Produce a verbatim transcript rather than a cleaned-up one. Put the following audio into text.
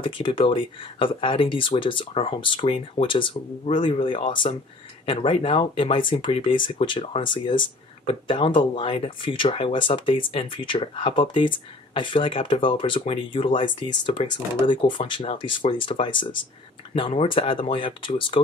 The capability of adding these widgets on our home screen, which is really, really awesome. And right now, it might seem pretty basic, which it honestly is, but down the line, future iOS updates and future app updates, I feel like app developers are going to utilize these to bring some really cool functionalities for these devices. Now, in order to add them, all you have to do is go